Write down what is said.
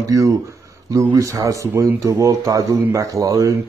Lewis has won the world title in McLaren.